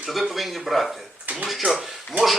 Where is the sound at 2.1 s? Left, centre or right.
Right.